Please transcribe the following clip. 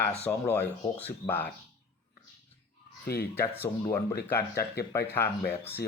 260 บาท ฟรีจัดส่งด่วนบริการจัดเก็บปลายทางแบบ